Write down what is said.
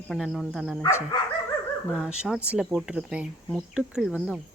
பண்ணணும்னு தான் நினச்சேன். நான் ஷார்ட்ஸில் போட்டிருப்பேன். மொட்டுக்கள் வந்து.